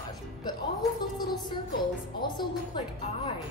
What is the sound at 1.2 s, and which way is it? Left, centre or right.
A woman's voice, centre.